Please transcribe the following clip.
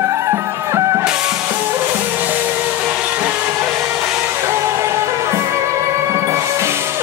(no speech)